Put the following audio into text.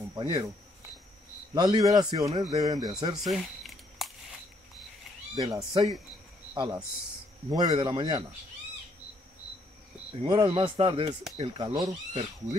Compañero. Las liberaciones deben de hacerse de las 6 a las 9 de la mañana. En horas más tardes, el calor perjudica.